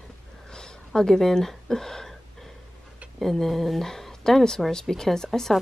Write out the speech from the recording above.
I'll give in. And then dinosaurs, because I saw